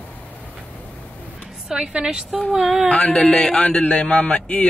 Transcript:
So I finished the wine. Andale, andale, mama e.